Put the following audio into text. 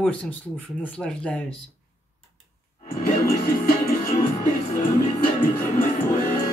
Удовольствием слушаю, наслаждаюсь.